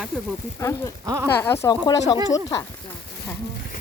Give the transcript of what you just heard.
ค่ะเอาสองคนละสองชุดค่ะ ค่ะ